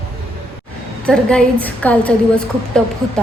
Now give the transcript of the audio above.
तर गाईज, कालचा दिवस खूप टफ होता.